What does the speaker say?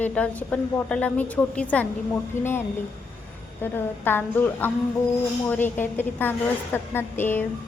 डेटॉलची पण बॉटल आम्ही छोटीच आणली, मोठी नाही आणली. तर तांदूळ, अंबू मोरे काहीतरी तांदूळ असतात ना ते.